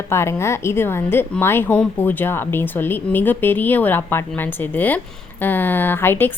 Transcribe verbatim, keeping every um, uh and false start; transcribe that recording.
பாருங்கள், இது வந்து my home Pooja அப்படின்னு சொல்லி மிகப்பெரிய ஒரு அப்பார்ட்மெண்ட்ஸ் இது. ஹைடெக்.